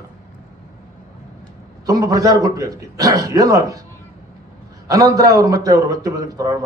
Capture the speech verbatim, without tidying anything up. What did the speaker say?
ತುಂಬ ಪ್ರಚಾರ ಕೊಟ್ವಿ ಅದಕ್ಕೆ, ಏನೂ ಆಗಲಿ. ಅನಂತರ ಅವರು ಮತ್ತೆ ಅವರು ವೃತ್ತಿ ಬದುಕು ಪ್ರಾರಂಭ.